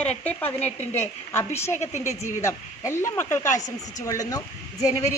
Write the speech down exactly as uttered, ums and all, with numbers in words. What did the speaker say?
എട്ട് പതിനെട്ടിന്റെ അഭിഷേകത്തിന്റെ ജീവിതം എല്ലാ മക്കൾക്കും ആശംസിച്ചു കൊള്ളുന്നു. ജനുവരി.